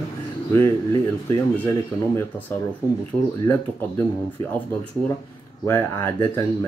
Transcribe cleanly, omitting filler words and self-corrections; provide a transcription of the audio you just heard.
وللقيام بذلك أنهم يتصرفون بطرق لا تقدمهم في أفضل صورة، وعادة ما.